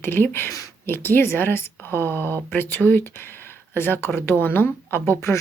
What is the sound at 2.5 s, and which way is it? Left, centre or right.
A woman's voice, left.